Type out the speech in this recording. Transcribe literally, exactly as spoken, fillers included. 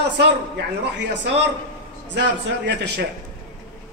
صر يعني راح يسار، ذهب صار يتشاءم.